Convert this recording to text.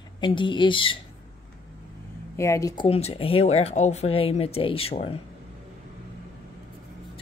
En die is, ja, die komt heel erg overeen met deze hoor.